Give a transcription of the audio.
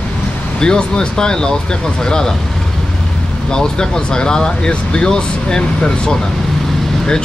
Dios no está en la hostia consagrada. La hostia consagrada es Dios en persona.